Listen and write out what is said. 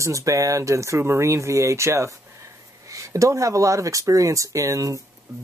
Band and through Marine VHF. I don't have a lot of experience in